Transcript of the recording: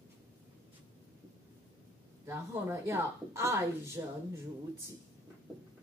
然后呢，要爱人如己。